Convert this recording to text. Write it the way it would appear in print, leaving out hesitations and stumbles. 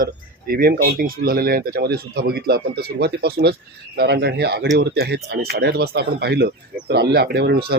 EVM counting सुरू झालेले आहे. त्याच्यामध्ये सुद्धा बघितलं आपण तर सुरुवातीपासूनच नारायण राणे हे आघाडीवरती आहेत आणि 8:30 वाजता आपण पाहिलं तर आलेल्या आकडेवारीनुसार.